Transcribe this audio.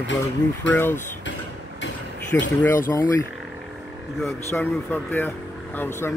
Roof rails. It's just the rails only. You do have a sunroof up there. Power sunroof.